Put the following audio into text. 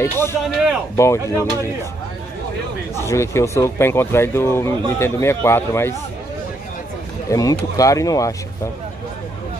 Bom esse jogo, gente. Esse jogo aqui eu sou louco pra encontrar ele do Nintendo 64, mas é muito caro e não acha, tá?